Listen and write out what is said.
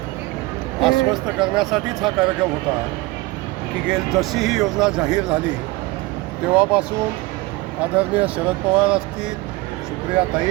आश्वस्त करण्यासाठीच हा कार्यक्रम होता की जशी ही योजना जाहीर झाली तेव्हापासून आदरणीय शरद पवार असतील, सुप्रियाताई.